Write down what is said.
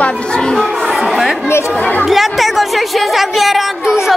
Bawić i Super. Mieć. Dlatego, że się zabiera dużo.